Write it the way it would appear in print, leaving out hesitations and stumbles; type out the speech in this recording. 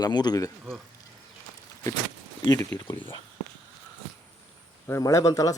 ಮೂರುಗಿದೆ. ಈ ರೀತಿ ಇಟ್ಕೊಳ್ಳಿ ಈಗ. ಮಳೆ ಬಂತಲ್ಲ.